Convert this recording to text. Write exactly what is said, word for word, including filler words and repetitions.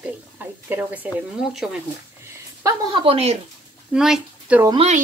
Okay, ahí creo que se ve mucho mejor. Vamos a poner nuestro maíz.